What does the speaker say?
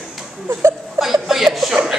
Oh yeah, sure.